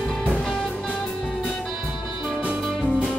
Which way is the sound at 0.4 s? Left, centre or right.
Centre.